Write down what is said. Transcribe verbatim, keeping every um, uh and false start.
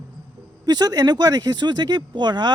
পিছত এনেকুৱা দেখিছোঁ যে কি পঢ়া।